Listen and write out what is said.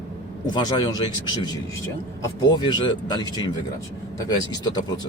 uważają, że ich skrzywdziliście, a w połowie, że daliście im wygrać. Taka jest istota procesu.